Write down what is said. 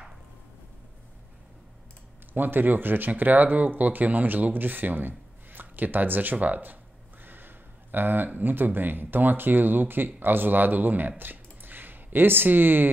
O anterior que eu já tinha criado, eu coloquei o nome de look de filme, que está desativado. Muito bem, então aqui o look azulado Lumetri. Esse